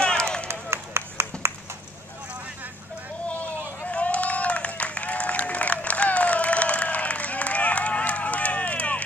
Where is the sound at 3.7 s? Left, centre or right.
Left.